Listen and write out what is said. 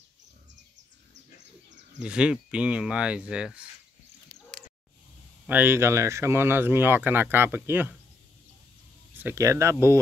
Jipinho mais essa. Aí, galera, chamando as minhocas na capa aqui, ó. Isso aqui é da boa.